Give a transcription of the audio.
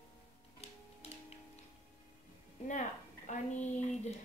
Now, I need